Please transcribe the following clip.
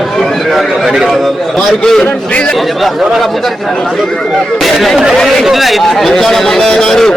వారికి మంచాల మల్లయ్య గారు.